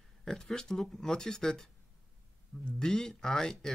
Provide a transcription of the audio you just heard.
At first look, notice that DIF.